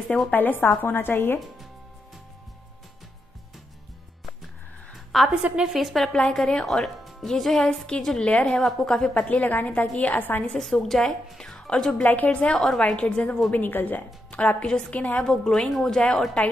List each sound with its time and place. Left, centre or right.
0.3 s a woman's voice: left
4.9 s a sound: centre
5.3 s a woman's voice: centre
5.7 s a woman's voice: centre
6.1 s a woman's voice: centre
9.1 s a woman's voice: left
10.4 s a woman's voice: centre
12.0 s a woman's voice: left
13.5 s a woman's voice: left
15.2 s a woman's voice: centre